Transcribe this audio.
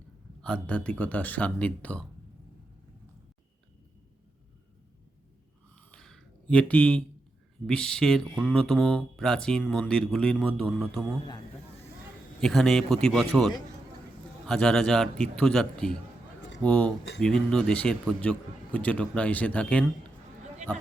আধ্যাত্মিকতার সান্নিধ্য। এটি বিশ্বের অন্যতম প্রাচীন মন্দিরগুলির মধ্যে অন্যতম। এখানে প্রতি বছর হাজার হাজার তীর্থযাত্রী ও বিভিন্ন দেশের পর্যটকরা এসে থাকেন।